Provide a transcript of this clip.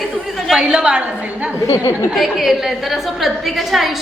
पहिलं बाळ असेल ना, हे केलंय. तर असं प्रत्येकाच्या आयुष्यात.